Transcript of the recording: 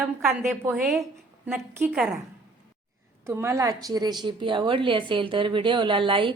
कांदे पोहे नक्की करा. तुम्हाला आजची रेसिपी आवडली असेल तर व्हिडिओला लाईक.